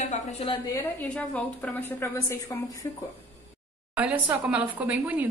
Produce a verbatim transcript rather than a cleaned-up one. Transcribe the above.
Levar pra geladeira e eu já volto pra mostrar pra vocês como que ficou. Olha só como ela ficou bem bonita.